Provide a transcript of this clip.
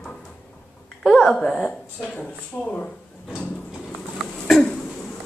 A little bit. Second floor.